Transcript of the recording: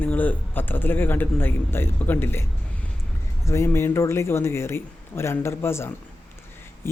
നിങ്ങൾ പത്രത്തിലൊക്കെ കണ്ടിട്ടുണ്ടായിരിക്കും. ഇപ്പോൾ കണ്ടില്ലേ, ഇത് കഴിഞ്ഞ് മെയിൻ റോഡിലേക്ക് വന്ന് കയറി ഒരു അണ്ടർ പാസ്സാണ്.